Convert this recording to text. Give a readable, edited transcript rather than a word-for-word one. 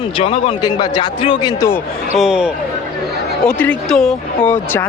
জনগণ কিংবা যাত্রীও কিন্তু অতিরিক্ত।